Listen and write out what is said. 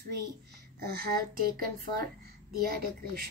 We have taken for Diya decoration.